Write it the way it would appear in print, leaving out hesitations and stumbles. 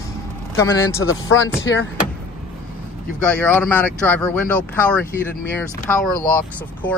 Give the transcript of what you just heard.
Coming into the front here, you've got your automatic driver window, power heated mirrors, power locks, of course.